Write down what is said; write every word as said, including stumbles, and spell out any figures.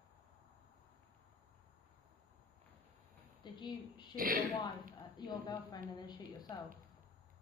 Did you shoot your wife, uh, your girlfriend, and then shoot yourself?